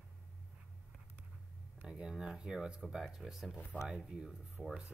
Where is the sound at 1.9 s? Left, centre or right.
Centre.